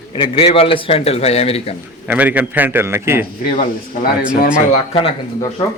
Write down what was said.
এটা grey বারলেস fantail ভাই, American. American fantail নাকি? গ্রে বারলেস কালার, নরমাল লাক্ষা না কিন্তু দর্শক।